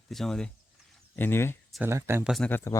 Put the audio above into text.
त्याच्यामध्ये. एनिवे, चला, टाइमपास न करता.